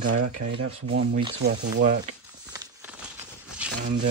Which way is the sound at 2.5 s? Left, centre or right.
Centre.